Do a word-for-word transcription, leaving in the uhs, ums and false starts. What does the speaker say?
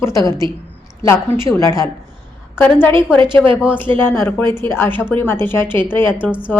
गर्दी, लाखोंची उलाढाल. करंजाडी खोऱ्याचे वैभव असलेल्या नरकोळ येथील आशापुरी मातेच्या चैत्र यात्रोत्सव.